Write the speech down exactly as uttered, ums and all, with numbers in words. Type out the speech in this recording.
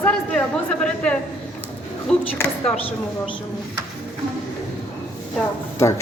Зараз де або заберете хлопчику старшому вашому. Так. Так.